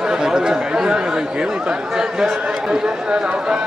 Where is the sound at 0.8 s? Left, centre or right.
Right.